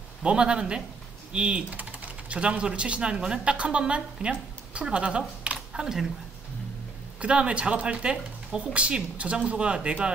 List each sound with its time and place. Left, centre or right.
0.2 s speech: centre
1.8 s speech: right
5.7 s speech: centre
7.2 s speech: right